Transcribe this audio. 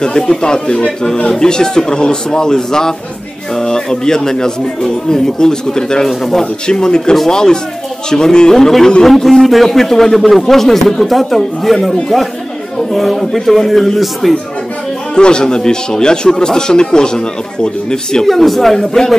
Депутати от більшістю проголосували за об'єднання з Микулинську територіальну громаду. Чим вони керувались? Чи вони робили? Думкою людей опитування було. Кожен з депутатів є на руках опитувані листи. Кожен обійшов. Я чув просто, що не кожен обходив, не всі обходили. Я не знаю, наприклад,